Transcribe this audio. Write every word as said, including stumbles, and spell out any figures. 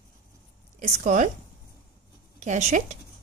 is called cash at.